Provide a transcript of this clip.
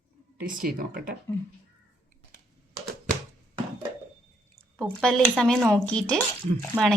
Taste ചെയ്ത് നോക്കട്ടെ. ഉപ്പെല്ലാം ഈ സമയം നോക്കിയിട്ട് വേണമെങ്കിൽ.